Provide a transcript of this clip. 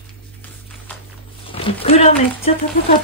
イクラめっちゃ高かっ